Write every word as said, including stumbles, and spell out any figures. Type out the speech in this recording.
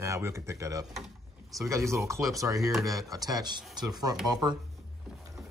Now we can pick that up. So we got these little clips right here that attach to the front bumper.